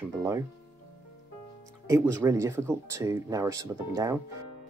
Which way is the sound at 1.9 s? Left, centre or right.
Centre.